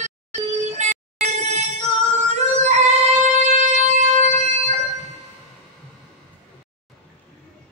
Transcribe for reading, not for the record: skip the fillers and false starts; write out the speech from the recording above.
مقتولها.